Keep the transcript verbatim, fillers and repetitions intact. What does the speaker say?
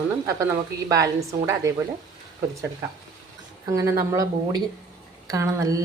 അപ്പം നമുക്ക് ഈ ബാലൻസും കൂടെ അതേപോലെ പൊരിച്ചെടുക്കാം. അങ്ങനെ നമ്മളെ ബോഡി കാണാൻ നല്ല.